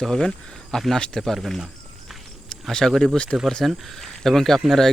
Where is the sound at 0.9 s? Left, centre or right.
Centre.